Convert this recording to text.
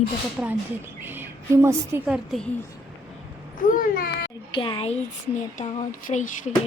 ही बघा प्रांजली, ही मस्ती करते ही. गाईज, मी आता फ्रेश वगैरे.